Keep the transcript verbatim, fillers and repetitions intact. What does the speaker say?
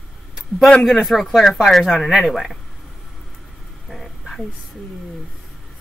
But I'm gonna throw clarifiers on it anyway. All right, Pisces.